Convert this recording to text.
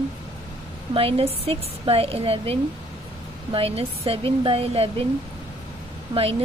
Minus 6 by 11, minus 7 by 11, minus.